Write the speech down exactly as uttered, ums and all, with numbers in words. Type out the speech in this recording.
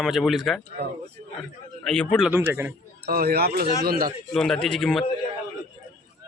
कामाच्या बोलीत काय? हे पुढला तुमच्या का नाही? हो, हे आपलं दोन दात. दोन दात. त्याची किंमत?